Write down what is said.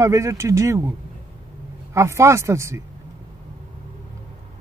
Vez eu te digo, afasta-se.